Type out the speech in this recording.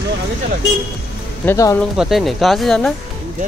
नहीं तो हम लोग को पता ही नहीं कहाँ से जाना।